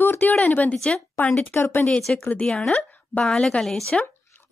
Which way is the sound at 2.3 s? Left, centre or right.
Left.